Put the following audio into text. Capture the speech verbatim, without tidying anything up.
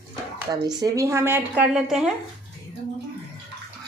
तब इसे भी हम ऐड कर लेते हैं।